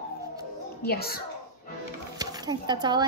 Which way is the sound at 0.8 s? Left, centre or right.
Left.